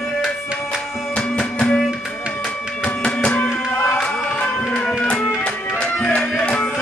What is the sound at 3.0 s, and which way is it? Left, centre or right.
Music, left.